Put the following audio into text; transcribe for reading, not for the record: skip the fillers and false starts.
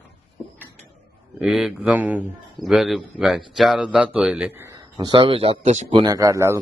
एकदम गरीब गाय, चार दात व्हायले, सहावेच आत्ताशी कुण्या काढल्या अजून.